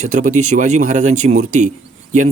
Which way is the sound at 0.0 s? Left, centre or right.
Right.